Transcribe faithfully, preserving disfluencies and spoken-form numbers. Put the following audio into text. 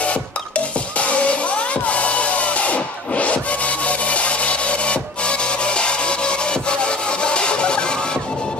(no speech)